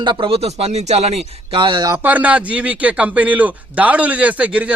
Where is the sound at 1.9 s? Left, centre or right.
Right.